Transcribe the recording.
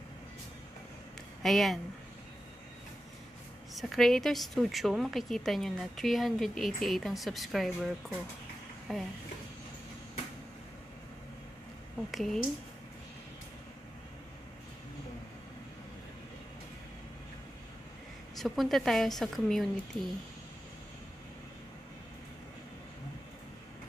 Ayan. Sa Creator Studio, makikita nyo na 388 ang subscriber ko. Ayan. Okay. So, punta tayo sa community.